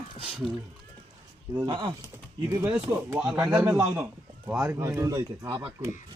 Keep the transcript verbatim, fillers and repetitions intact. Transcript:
ఇది వేసుకో, లంగర్ మీద లాగుదాం. వారికి అయితే ఆ పక్క ఉంది.